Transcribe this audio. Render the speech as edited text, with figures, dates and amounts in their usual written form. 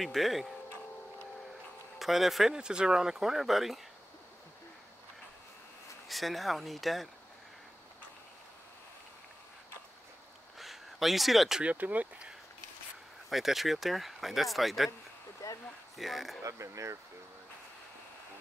Big. Planet Fitness is around the corner, buddy. He said, I don't need that. Like, you see that tree up there, like? Like that tree up there? Like, that's like that. The dead one? Yeah. I've been there for like.